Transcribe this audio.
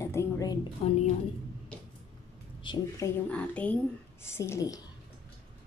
Ating red onion. Siyempre yung ating sili.